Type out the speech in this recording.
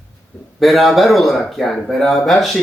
Beraber olarak, yani beraber.